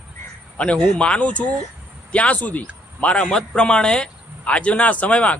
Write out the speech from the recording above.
અને હું માનું છું ત્યાં સુધી મારા મત પ્રમાણે આજના સમયમાં.